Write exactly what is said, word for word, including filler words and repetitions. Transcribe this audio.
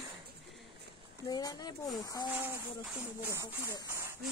नै बरफआव बरफ फैबाय, बरफआव फैबाय।